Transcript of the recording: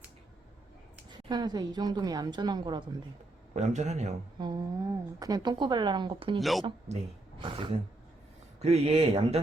주변에서 이 정도면 얌전한 거라던데. 얌전하네요. 그냥 똥꼬발랄한 것 뿐이겠죠? 네, 아직은. 그리고 이게 얌전.